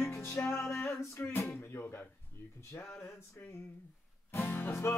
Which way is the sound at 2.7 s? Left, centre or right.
Left.